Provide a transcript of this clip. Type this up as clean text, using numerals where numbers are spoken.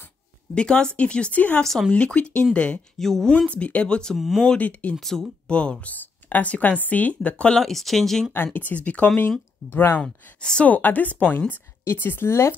Because if you still have some liquid in there, you won't be able to mold it into balls. As you can see, the color is changing and it is becoming brown. So at this point, it is left